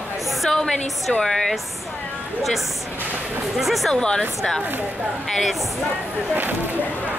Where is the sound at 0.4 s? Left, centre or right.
Centre.